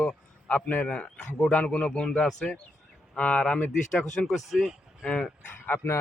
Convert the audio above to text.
আপনার গোডাউনগুলো বন্ধ আছে। আর আমি দৃষ্টি আকর্ষণ করছি আপনার।